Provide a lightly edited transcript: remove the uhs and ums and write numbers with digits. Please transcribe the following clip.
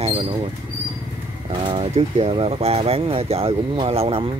Mình mọi người. Trước giờ bác ba bán chợ cũng lâu năm.